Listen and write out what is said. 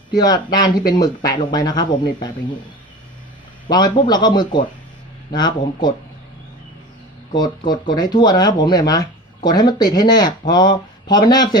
ที่ว่าด้านที่เป็นหมึกแปะลงไปนะครับ ผมนี่แปะไปอย่างนี้ วางไปปุ๊บเราก็มือกด นะครับ ผมกด กดกดกดให้ทั่วนะครับ ผมเนี่ยมากดให้มันติดให้แนบพอมันแนบเสร็จ